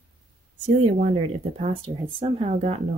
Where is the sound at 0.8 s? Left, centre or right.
Right.